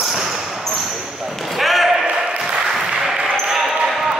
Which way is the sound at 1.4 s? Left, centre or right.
Centre.